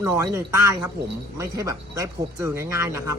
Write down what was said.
น้อยในใต้ครับผมไม่ใช่แบบได้พบเจอง่ายๆนะครับ